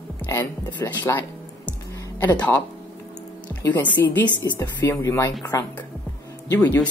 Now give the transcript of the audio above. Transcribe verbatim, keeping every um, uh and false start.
and the flashlight. At the top, you can see this is the film rewind crank. You will use